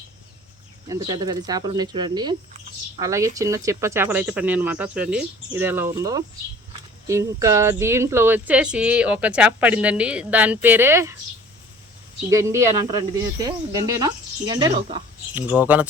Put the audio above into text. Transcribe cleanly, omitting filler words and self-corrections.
ఎంత పెద్ద పెద్ద చేపలు ఉన్నాయి చూడండి. అలాగే చిన్న చిప్ప చేపలు అయితే పడినాయి అనమాట. చూడండి ఇది ఎలా ఉందో. ఇంకా దీంట్లో వచ్చేసి ఒక చేప పడిందండి. దాని పేరే గండి అని అంటారండి. దీని అయితే గండేనా? గండే రోకా? రోకన.